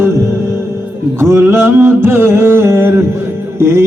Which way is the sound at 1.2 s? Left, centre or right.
Right.